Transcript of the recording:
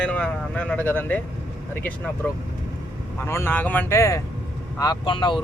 నేను అన్నయ్య ఉన్నాడు కదండి, హరికృష్ణ బ్రో. మనోడు నాగమంటే ఆగకుండా.